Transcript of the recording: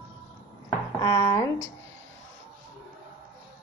And.